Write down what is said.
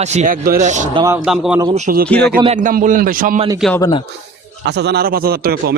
একদম এটা দাম কমানোর কোনো সুযোগ নেই। কিরকম একদম বললেন ভাই, সম্মানই কি হবে না? আচ্ছা জান, আরো 5,000 টাকা কম।